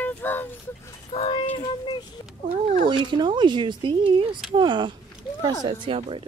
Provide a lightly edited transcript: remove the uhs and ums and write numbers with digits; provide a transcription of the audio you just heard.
Oh, you can always use these, huh? Press that, see how bright.